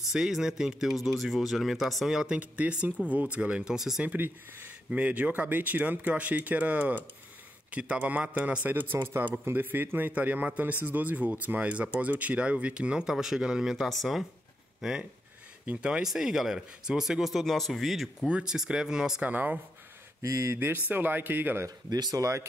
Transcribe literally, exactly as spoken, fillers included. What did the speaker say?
seis, né? Tem que ter os doze volts de alimentação e ela tem que ter cinco volts, galera. Então você sempre mede. Eu acabei tirando porque eu achei que era que tava matando, a saída de som estava com defeito, né? E estaria matando esses doze volts. Mas após eu tirar, eu vi que não tava chegando a alimentação, né? Então é isso aí, galera. Se você gostou do nosso vídeo, curte, se inscreve no nosso canal e deixe seu like aí, galera. Deixe seu like.